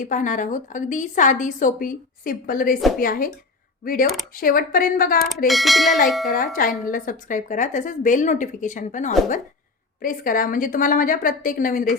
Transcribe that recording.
पाहणार आहोत. अगदी साधी सोपी सिंपल रेसिपी आहे. व्हिडिओ शेवटपर्यंत बघा, रेसिपीला लाईक करा, चॅनलला सबस्क्राईब करा, तसंच बेल नोटिफिकेशन पण ऑलवर प्रेस करा, म्हणजे तुम्हाला माझ्या प्रत्येक नवीन रेसिपी.